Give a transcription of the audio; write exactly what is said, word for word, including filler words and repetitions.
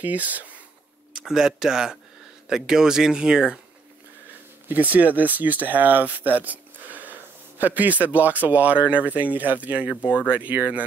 Piece that uh, that goes in here. You can see that this used to have that that piece that blocks the water and everything. You'd have, you know, your board right here, and then